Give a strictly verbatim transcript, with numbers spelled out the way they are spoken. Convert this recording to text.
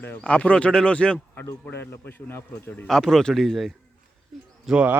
આફરો ચડેલો છે. આડું પડે એટલે પશુને આફરો ચડી જાય. આફરો ચડી જાય. જો આ.